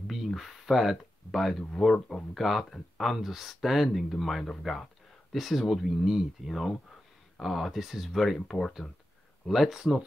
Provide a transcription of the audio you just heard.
Being fed by the Word of God and understanding the mind of God. This is what we need. This is very important. Let's not